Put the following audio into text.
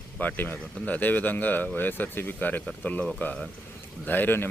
Party మీద ఉంటుంది. అదేవిధంగా వైఎస్ఆర్సీపీ కార్యకర్తల్లో ఒక ధైర్యం.